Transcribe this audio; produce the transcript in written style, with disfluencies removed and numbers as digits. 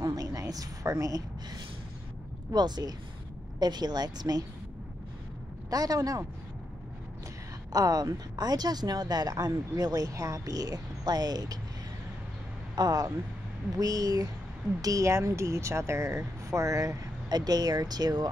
Only nice for me. We'll see if he likes me. I don't know. I just know that I'm really happy. Like, we DM'd each other for a day or two.